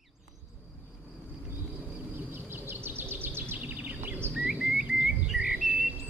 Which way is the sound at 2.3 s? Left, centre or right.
Right.